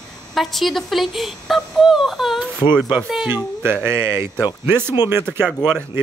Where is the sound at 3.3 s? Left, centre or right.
Right.